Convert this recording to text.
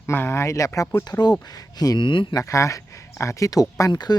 ไม้และพระพุทธรูปหินนะคะ ที่ถูกปั้นขึ้น